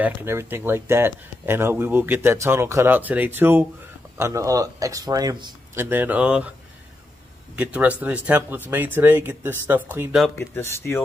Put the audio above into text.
And everything like that. And we will get that tunnel cut out today too on the Xframe, and then get the rest of these templates made today, get this stuff cleaned up, get this steel